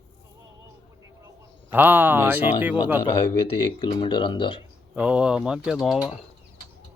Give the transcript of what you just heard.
હા, એ હિંમતનગર હાઈવેથી 1 કિલોમીટર અંદર. મને કે.